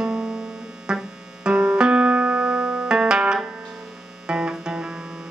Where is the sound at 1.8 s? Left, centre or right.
Centre.